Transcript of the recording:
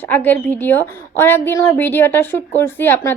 আগের ভিডিও। অনেকদিন হয় ভিডিওটা শুট করছি। আপনাদের।